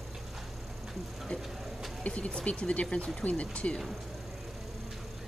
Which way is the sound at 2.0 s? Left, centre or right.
Left.